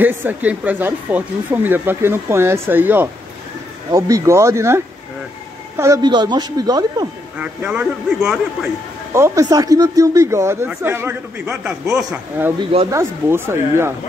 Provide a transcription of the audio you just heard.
Esse aqui é empresário forte, viu, família? Pra quem não conhece aí, ó. É o Bigode, né? É. Cadê o bigode? Mostra o bigode, pô. Aqui é a loja do bigode, rapaz. Ô, pensava que não tinha um bigode. Aqui é a loja do bigode das bolsas. É, o bigode das bolsas aí, ó.